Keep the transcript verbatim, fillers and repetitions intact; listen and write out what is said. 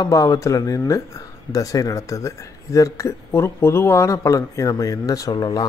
பாவத்தில் நின்று தசை நடத்துது. இதற்கு ஒரு பொதுவான பலன் நம்ம என்ன சொல்லலாம்?